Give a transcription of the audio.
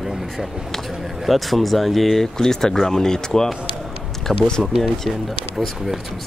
Umuntu ushobora kugukurikirana? Platform zanjye, kuri Instagram nitwa Kabosi 29. Boss, kubera iki?